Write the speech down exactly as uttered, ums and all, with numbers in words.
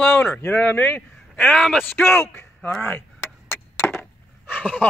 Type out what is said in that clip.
Loner, you know what I mean? And I'm a skook. All right.